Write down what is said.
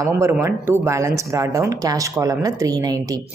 November 1 to balance brought down, cash காலமில் 390.